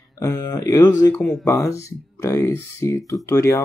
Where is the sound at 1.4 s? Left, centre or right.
Left.